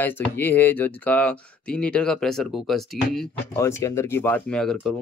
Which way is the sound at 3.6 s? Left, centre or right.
Centre.